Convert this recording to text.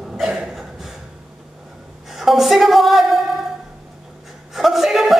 I'm sick of life! I'm sick of